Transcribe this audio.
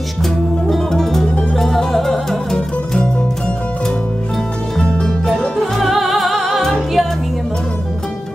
Escura. Quero dar-te a minha mão.